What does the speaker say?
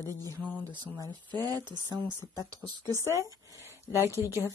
Les guirlandes sont mal faites, ça on sait pas trop ce que c'est. La calligraphie.